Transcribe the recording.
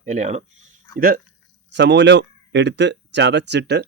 ഇലയാണ്. ഇത് സമൂലം എടുത്ത് ചതച്ചിട്ട്.